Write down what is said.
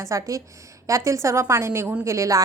यातील सर्व पाणी निघून गेलेलं आहे.